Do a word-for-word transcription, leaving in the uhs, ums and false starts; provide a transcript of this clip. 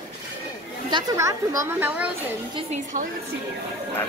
That's a wrap for Mama Melrose in Disney's Hollywood Studios.